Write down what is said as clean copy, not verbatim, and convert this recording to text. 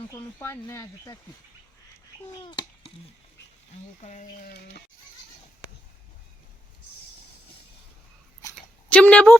कोण पाणी नाही अगं टाकीत. आंघोळ करायला. चिमण्या.